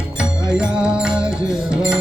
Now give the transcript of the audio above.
तया.